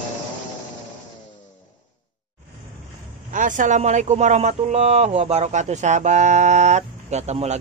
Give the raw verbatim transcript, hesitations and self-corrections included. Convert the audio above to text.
Assalamualaikum warahmatullahi wabarakatuh sahabat. Ketemu lagi.